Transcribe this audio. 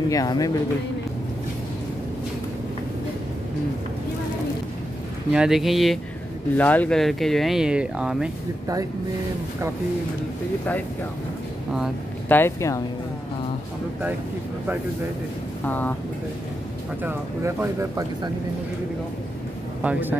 के आम है बिल्कुल। यहाँ देखें ये लाल कलर के जो हैं ये आम है। ये ताइफ में काफ़ी मिलते हैं। ये ताइफ के आम है। हाँ ताइफ के आम है। हाँ हम लोग ताइफ की फ्रूट मार्केट गए थे। हाँ अच्छा हुज़ैफा इधर पाकिस्तानी मैंगो के भी दिखाओ। पाकिस्तान।